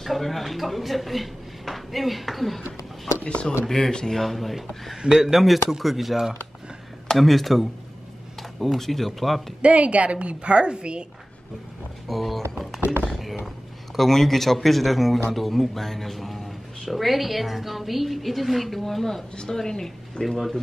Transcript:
Come on. It's so embarrassing, y'all. Like, them his two cookies, y'all. Them his two. Ooh, she just plopped it. They ain't gotta be perfect. Yeah. Cause when you get your picture, that's when we gonna do a mukbang. That's Ready as it's gonna be. It just need to warm up. Just throw it in there. Then we gonna do.